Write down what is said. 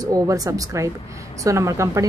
Over subscribe. So நம்ம company.